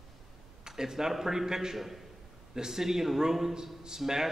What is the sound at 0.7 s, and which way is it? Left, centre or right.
Speech, centre.